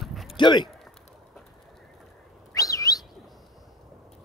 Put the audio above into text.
Gimme.